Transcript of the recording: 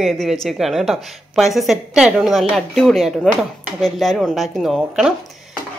എഴുതി വെച്ചേക്കാണ് കേട്ടോ. പായസം സെറ്റായിട്ടുണ്ട്, നല്ല അടിപൊളിയായിട്ടുണ്ട് കേട്ടോ. അപ്പോൾ എല്ലാവരും ഉണ്ടാക്കി നോക്കണം.